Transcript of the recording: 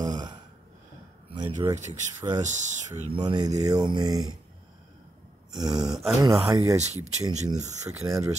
My Direct Express for the money they owe me. I don't know how you guys keep changing the freaking address.